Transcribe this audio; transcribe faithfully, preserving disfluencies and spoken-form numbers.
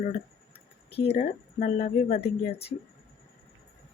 நம்மளோட கீரை நல்லாவே வதங்கியாச்சு.